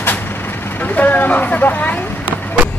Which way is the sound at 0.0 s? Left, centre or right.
Left.